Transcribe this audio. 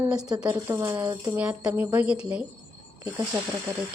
नसतं तर तुम्ही आत्ता मी बघितलं आहे की कशा प्रकारे.